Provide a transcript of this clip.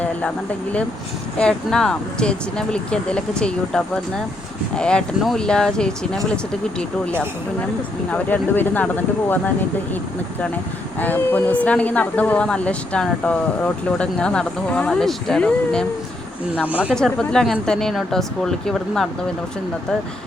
അല്ലാന്നുണ്ടെങ്കിൽ ഏട്ടനാ ചേച്ചീനെ വിളിക്കുക എന്തെങ്കിലുമൊക്കെ ചെയ്യും കേട്ടോ. അപ്പോൾ ഇന്ന് ഏട്ടനും ഇല്ല, ചേച്ചീനെ വിളിച്ചിട്ട് കിട്ടിയിട്ടുമില്ല. അപ്പോൾ പിന്നെ അവർ രണ്ടുപേരും നടന്നിട്ട് പോകാന്ന് പറഞ്ഞിട്ട് നിൽക്കുകയാണ്. പൊന്നൂസിനാണെങ്കിൽ നടന്നു പോകാൻ നല്ല ഇഷ്ടമാണ് കേട്ടോ. റോട്ടിലൂടെ ഇങ്ങനെ നടന്നു പോകാൻ നല്ല ഇഷ്ടമാണ്. പിന്നെ നമ്മളൊക്കെ ചെറുപ്പത്തിൽ അങ്ങനെ തന്നെയാണ് കേട്ടോ, സ്കൂളിലേക്ക് ഇവിടുന്ന് നടന്നു വരുന്നത്. പക്ഷെ ഇന്നത്തെ